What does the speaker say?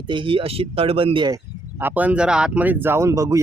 ते ही अशी तटबंदी आहे. आपण जरा आतमध्ये जाऊन बघूया.